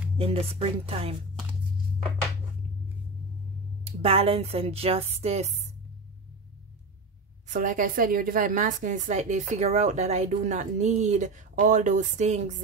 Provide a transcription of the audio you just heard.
in the springtime. Balance and justice. So like I said, your divine masculine is like they figure out that I do not need all those things.